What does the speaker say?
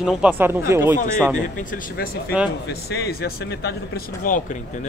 Não passar no V8, sabe? De repente, se eles tivessem feito um V6, ia ser metade do preço do Valkyrie, entendeu?